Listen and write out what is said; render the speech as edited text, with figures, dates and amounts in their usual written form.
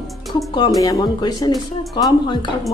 খুব কম, এয়া মন কৰিছে নিশ্চয়, কম সংখ্যক।